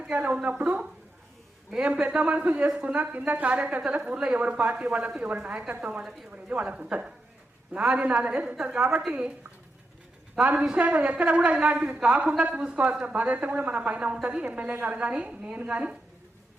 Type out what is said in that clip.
రాజకీయాల్లో ఉన్నప్పుడు మేము పెద్ద మనసు చేసుకున్న కింద కార్యకర్తలకు ఊర్లో ఎవరి పార్టీ వాళ్ళకు, ఎవరి నాయకత్వం వాళ్ళకి, ఎవరిది వాళ్ళకు ఉంటుంది, నాది నాది అనేది ఉంటుంది. కాబట్టి దాని విషయంలో ఎక్కడ కూడా ఇలాంటివి కాకుండా చూసుకోవాల్సిన బాధ్యత కూడా మన పైన ఉంటుంది. ఎమ్మెల్యే గారు కానీ నేను కానీ.